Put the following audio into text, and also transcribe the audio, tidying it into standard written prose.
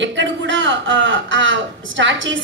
ఎక్కడ కూడా స్టార్ట్ చేసి.